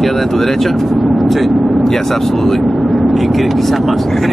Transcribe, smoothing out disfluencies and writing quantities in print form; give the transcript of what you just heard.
Izquierda, en tu derecha? Sí. Yes, absolutely. Y quizás más.